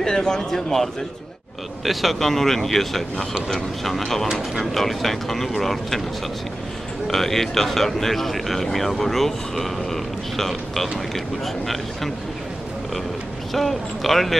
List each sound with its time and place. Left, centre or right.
0.0 s speech: centre
1.9 s a man's voice: centre
7.1 s a man's voice: centre
13.5 s a man's voice: centre